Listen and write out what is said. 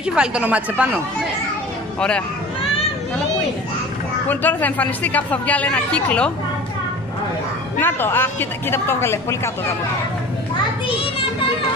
Έχει βάλει το όνομά της επάνω. Ναι. Ωραία. Αλλά πού είναι; Πού είναι τώρα, θα εμφανιστεί κάπου, θα βγάλει ένα κύκλο. Να το, αχ, κοίτα, κοίτα που το έβγαλε, πολύ κάτω γάμο.